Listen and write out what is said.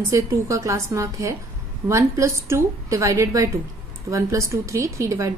से 2 का class mark है 1 + 2 divided by 2, 1 + 2 3, 3 divide.